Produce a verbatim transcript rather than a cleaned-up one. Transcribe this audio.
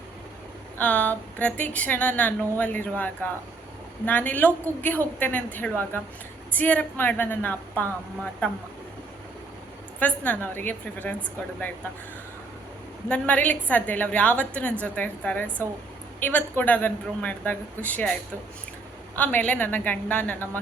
ಪ್ರತಿ ಕ್ಷಣ ನಾನು ನೋವಲ್ಲಿರುವಾಗ, ನಾನೆಲ್ಲೋ ಕುಗ್ಗಿ ಹೋಗ್ತೇನೆ ಅಂತ ಹೇಳುವಾಗ ಚಿಯರಪ್ ಮಾಡುವ ನನ್ನ ಅಪ್ಪ, ಅಮ್ಮ, ತಮ್ಮ. ಫಸ್ಟ್ ನಾನು ಅವರಿಗೆ ಪ್ರಿಫರೆನ್ಸ್ ಕೊಡೋದಾಯ್ತಾ. ನಾನು ಮರೀಲಿಕ್ಕೆ ಸಾಧ್ಯ ಇಲ್ಲ, ಅವ್ರು ಯಾವತ್ತೂ ನನ್ನ ಜೊತೆ ಇರ್ತಾರೆ. ಸೊ ಇವತ್ತು ಕೂಡ ಅದನ್ನು ಪ್ರೂವ್ ಮಾಡಿದಾಗ ಖುಷಿ ಆಯಿತು. ಆಮೇಲೆ ನನ್ನ ಗಂಡ, ನನ್ನ.